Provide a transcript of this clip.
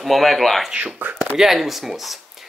Ma meglássuk. Ugye, Nyuszmusz?